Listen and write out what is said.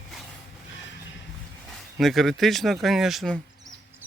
Не критично, звісно.